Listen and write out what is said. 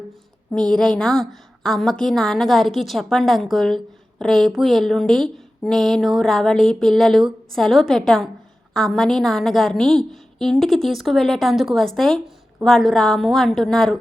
మీరైనా అమ్మకి నాన్నగారికి చెప్పండి అంకుల్. రేపు ఎల్లుండి నేను, రవళి, పిల్లలు సెలవు పెట్టాం. అమ్మని నాన్నగారిని ఇంటికి తీసుకువెళ్ళేటందుకు వస్తే వాళ్ళు రాము అంటున్నారు.